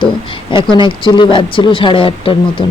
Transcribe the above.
তো এখন অ্যাকচুয়ালি বাজছিল 8:30টার মতন।